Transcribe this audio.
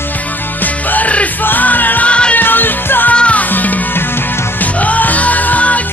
Per rifare la realtà.